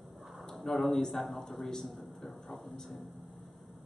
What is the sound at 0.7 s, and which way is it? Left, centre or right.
Speech, centre.